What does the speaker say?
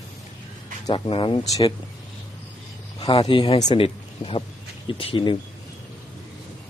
จากนั้นเช็ด ผ้าที่แห้งสนิทนะครับ อีกทีหนึ่ง